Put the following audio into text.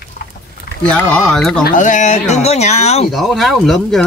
Dạ bỏ rồi nó còn. Ừ, cưng có nhà không? Đổ tháo lum chứ.